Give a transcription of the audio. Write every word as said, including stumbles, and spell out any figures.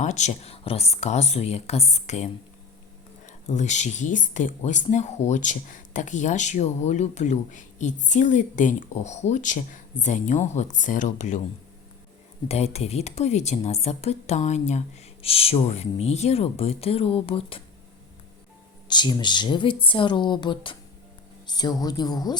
Розказує казки. Лиш їсти ось не хоче, так я ж його люблю і цілий день охоче за нього це роблю. Дайте відповіді на запитання, що вміє робити робот? Чим живиться робот? Сьогодні в гості.